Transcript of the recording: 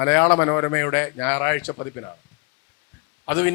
മലയാള മനോരമയുടെ ഞായറാഴ്ച പതിപ്പിനാണ്. അത്.